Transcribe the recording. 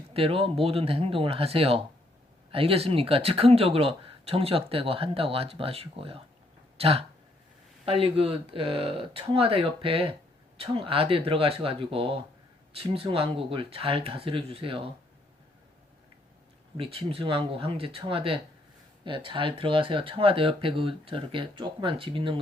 대로 모든 행동을 하세요. 알겠습니까? 즉흥적으로 정치학되고 한다고 하지 마시고요. 자, 빨리 청와대 옆에 청아대 들어가셔가지고 짐승왕국을 잘 다스려 주세요. 우리 짐승왕국 황제 청와대 잘 들어가세요. 청와대 옆에 저렇게 조그만 집 있는.